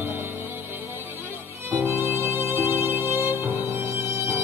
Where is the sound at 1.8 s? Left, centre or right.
Right.